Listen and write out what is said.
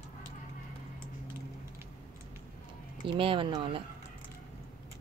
อีแม่มันนอนแล้ว